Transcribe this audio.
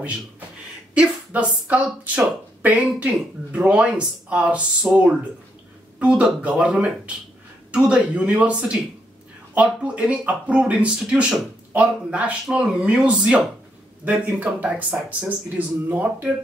Provision. If the sculpture, painting, drawings are sold to the government, to the university, or to any approved institution or national museum, then Income Tax Act says it is not a